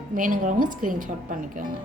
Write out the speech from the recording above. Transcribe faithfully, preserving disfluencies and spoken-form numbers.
வேணுங்கிறவங்க ஸ்க்ரீன்ஷாட் பண்ணிக்கோங்க.